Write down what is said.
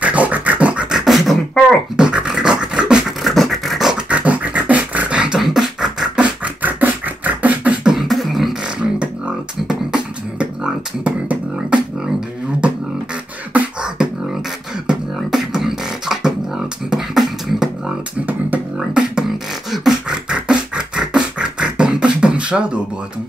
Shadow breton.